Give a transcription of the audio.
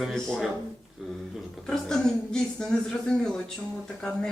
На мій погляд, дуже потрібно. Просто дійсно не зрозуміло, чому така.